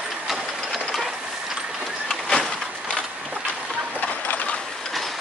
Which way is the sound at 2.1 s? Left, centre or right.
Centre.